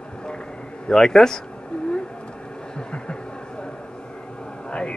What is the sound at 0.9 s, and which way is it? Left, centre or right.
Speech, centre.